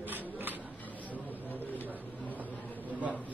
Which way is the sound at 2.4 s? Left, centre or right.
Right.